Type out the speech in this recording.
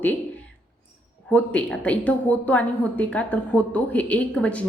होते. आता इथं होतो आणि होते का, तर होतो हे एकवचनी.